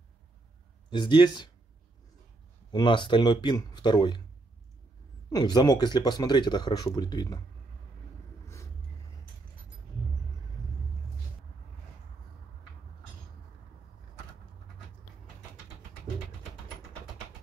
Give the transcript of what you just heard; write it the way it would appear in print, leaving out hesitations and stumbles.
Здесь у нас стальной пин второй. Ну, в замок, если посмотреть, это хорошо будет видно.